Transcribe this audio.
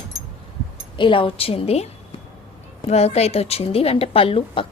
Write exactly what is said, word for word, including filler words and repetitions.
ఇలా వచ్చింది, వర్క్ అయితే వచ్చింది. అంటే పళ్ళు.